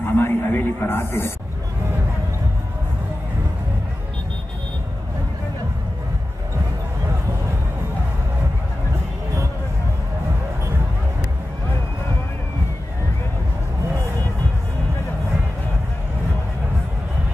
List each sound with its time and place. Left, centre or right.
0.0 s a man's voice: left